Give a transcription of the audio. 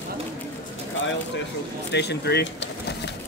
Kyle, station 3.